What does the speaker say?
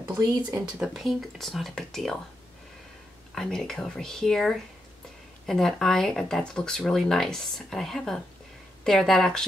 Bleeds into the pink. It's not a big deal. I'm gonna go over here, and that eye, that looks really nice. And I have a, there, that actually